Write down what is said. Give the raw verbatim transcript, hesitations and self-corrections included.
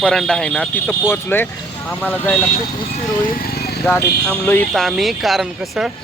परांडा आहे ना, तिथं पोहोचलोय. आम्हाला जायला खूप उशीर होईल. गाडी थांबलो इथं आम्ही, कारण कसं.